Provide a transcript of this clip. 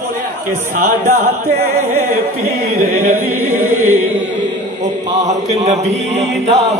कि साडा ते पीर अली ओ पाक नबी दा।